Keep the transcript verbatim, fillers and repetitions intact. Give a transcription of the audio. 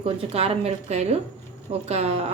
కొంచెం కారం మిరపకాయలు ఒక.